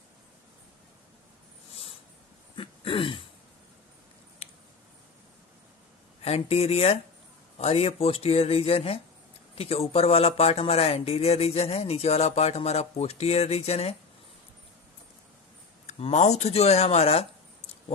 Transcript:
Anterior और ये posterior reason है, ठीक है। ऊपर वाला पार्ट हमारा एंटीरियर रीजन है, नीचे वाला पार्ट हमारा पोस्टीरियर रीजन है। माउथ जो है हमारा।